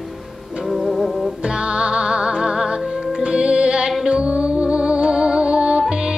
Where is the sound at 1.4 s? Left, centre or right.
Right.